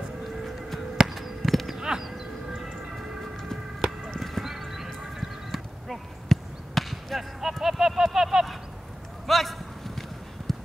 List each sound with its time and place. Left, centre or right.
0.9 s insect: centre
1.8 s a sound: centre
4.2 s horse: centre
9.3 s clip-clop: centre